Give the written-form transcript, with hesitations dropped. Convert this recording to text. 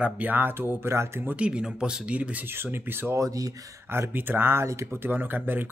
Arrabbiato o per altri motivi, non posso dirvi se ci sono episodi arbitrali che potevano cambiare il